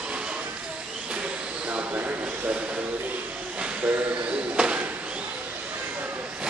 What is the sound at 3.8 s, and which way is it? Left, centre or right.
Bird, right.